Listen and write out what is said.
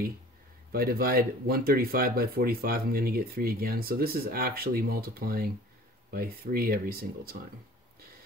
If I divide 135 by 45, I'm going to get 3 again. So this is actually multiplying by 3 every single time.